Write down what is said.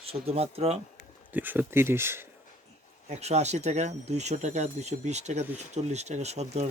শুধুমাত্র 230। 180 টাকা, 200 টাকা, 220 টাকা, 240 টাকা, সব ধরনের।